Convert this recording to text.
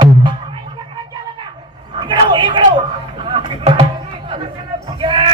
इकडे हो, इकडे हो.